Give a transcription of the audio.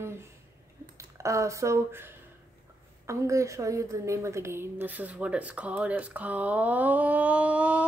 So I'm going to show you the name of the game. This is what it's called. It's called.